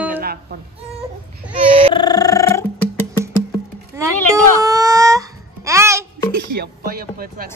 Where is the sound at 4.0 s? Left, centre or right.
Centre.